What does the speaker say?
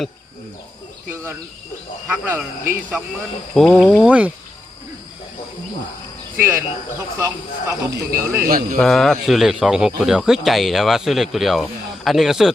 ถือกันหักแล้วดี20,000 โอ้ย เสียน62 26ตัวเดียวเลย ซื้อเลข26ตัวเดียวคือใจแต่ว่าซื้อเลขตัวเดียว อันนี้ก็ซื้อ